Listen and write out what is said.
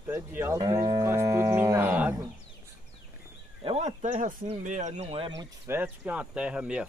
Pé de alto aí quase tudo mina água. É uma terra assim, meia, não é muito fértil, é uma terra meia.